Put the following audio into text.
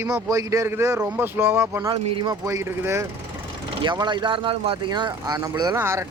மீடியமாக போய்கிட்டே இருக்குது. ரொம்ப ஸ்லோவாக பண்ணாலும் மீடியமாக போய்கிட்டு இருக்குது. எவ்வளோ இதாக இருந்தாலும் பார்த்தீங்கன்னா நம்மளதெல்லாம் அரை.